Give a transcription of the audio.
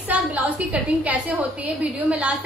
साथ ब्लाउज की कटिंग कैसे होती है वीडियो में लास्ट।